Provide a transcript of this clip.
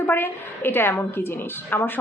পারে এটা এমন কি জিনিস। আমার।